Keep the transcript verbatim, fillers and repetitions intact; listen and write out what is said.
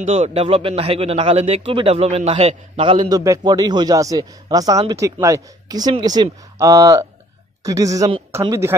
Development নাহে কৈ নাগালেণ্ডে একো বি ডেভেলপমেণ্ট নাহে, নাগালেণ্ডটো বেকৱাৰ্ডেই হৈ যা আছে, ৰাস্তা খান বি ঠিক নাই, কিচিম কিচিম ক্ৰিটিচিজম খান বি দেখাই।